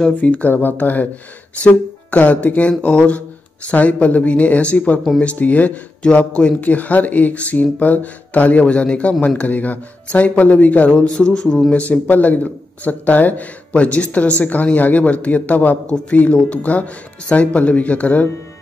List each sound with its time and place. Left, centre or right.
0.2 s speech: left
6.6 s speech: left; by 11.7 s centre
11.7 s speech: left